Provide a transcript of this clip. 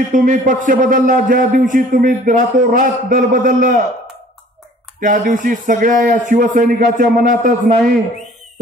तुम्ही पक्ष बदलला, ज्या दिवशी तुम्ही रातोरात दल बदललं, त्या दिवशी सगळ्या या शिवसैनिकाच्या मनातच नाही.